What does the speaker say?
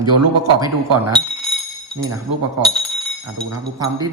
โยนลูกประกอบให้ดูก่อนนะ นี่นะลูกประกอบดูนะครับดูความดิ้น